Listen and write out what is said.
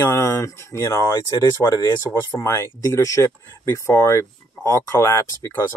You know, it is what it is. It was from my dealership before it all collapsed because